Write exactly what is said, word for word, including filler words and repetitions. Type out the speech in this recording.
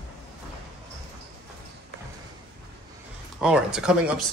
All right, so coming upstairs.